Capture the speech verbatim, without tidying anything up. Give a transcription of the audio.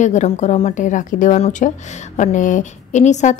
ગરમ કરવા માટે રાખી દેવાનું છે અને એની સાથે.